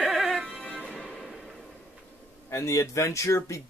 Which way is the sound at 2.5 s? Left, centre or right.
Left.